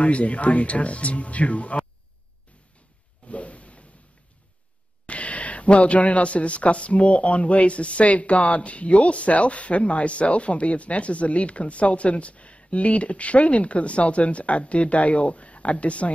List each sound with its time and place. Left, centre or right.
0.0 s a man's voice: left
3.3 s a sound: left
5.0 s a man's voice: left